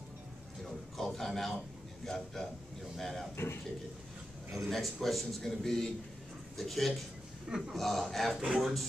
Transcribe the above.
Called timeout and got Matt out there to kick it. I know the next question is going to be the kick afterwards.